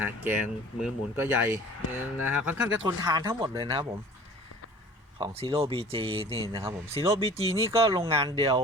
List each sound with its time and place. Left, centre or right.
0.0 s speech: centre
5.1 s speech: centre